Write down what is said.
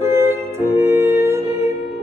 Intill.